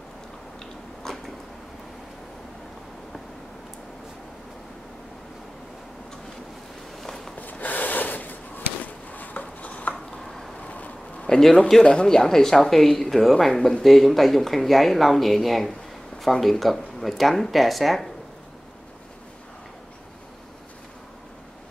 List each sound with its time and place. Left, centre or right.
1.0 s cat: centre
7.0 s walk: centre
7.3 s a sound: left
10.1 s a sound: centre
10.7 s bee: left
11.2 s a man's voice: centre